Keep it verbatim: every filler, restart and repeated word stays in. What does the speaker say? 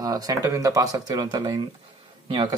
Centre ಇಂದ pass ಆಗ್ತಿರುವಂತ line ನೀವು.